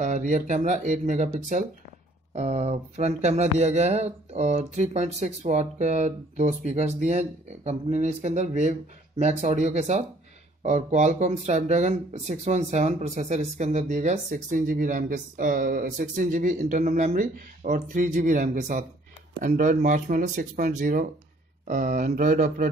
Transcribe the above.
Rear camera 8 megapixel, front camera दिया गया है और 3.6 वाट का दो स्पीकर्स दिए हैं कंपनी ने इसके अंदर wave max audio के साथ। और Qualcomm Snapdragon 617 processor इसके अंदर दिया गया है, 16 GB RAM के, 16 GB internal memory और 3 GB RAM के साथ। Android Marshmallow 6.0 Android.